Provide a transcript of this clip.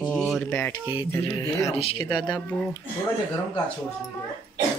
और बैठ के इधर आरिश के दादा अब्बू। थोड़ा सा गर्म का छोड़।